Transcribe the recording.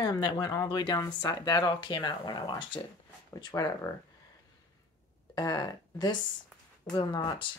That went all the way down the side. That all came out when I washed it, which whatever. This will not.